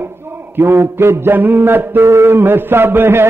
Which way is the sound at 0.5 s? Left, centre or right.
Right.